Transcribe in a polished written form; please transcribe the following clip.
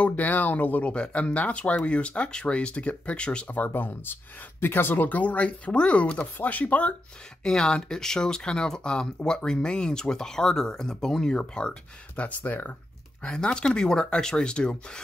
Down a little bit. And that's why we use x-rays to get pictures of our bones, because it'll go right through the fleshy part and it shows kind of what remains with the harder and the bonier part that's there. And that's going to be what our x-rays do.